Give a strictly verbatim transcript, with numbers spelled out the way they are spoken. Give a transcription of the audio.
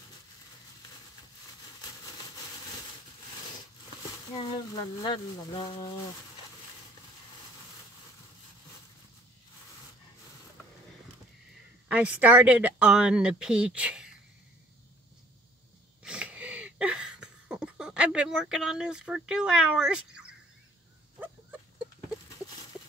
La, la, la, la, la. I started on the peach. I've been working on this for two hours.